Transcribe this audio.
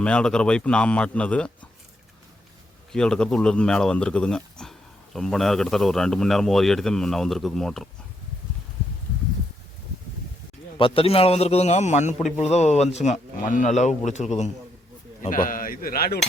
மேலே இருக்கிற பைப்பு நாம் மாட்டினது, கீழே இருக்கிறது உள்ளேருந்து மேலே வந்திருக்குதுங்க. ரொம்ப நேரம் கிட்டத்தட்ட ஒரு 2 மணி நேரம் ஒரு அடி தான் வந்திருக்குது மோட்ரு. 10 அடி மேலே வந்திருக்குதுங்க. மண் பிடிப்புல தான் வந்துச்சுங்க. மண் அளவு பிடிச்சிருக்குதுங்க. அப்பா. இது ராடு.